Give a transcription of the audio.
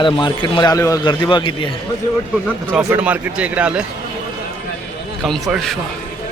अरे, मार्केटमध्ये आले बघा, गर्दी बघा किती आहे. क्रॉफर्ड मार्केटच्या इकडे आले. Comfort shop.